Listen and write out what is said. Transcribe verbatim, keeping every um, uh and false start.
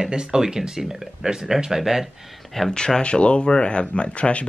This, oh, you can see my bed. There's, there's my bed. I have trash all over. I have my trash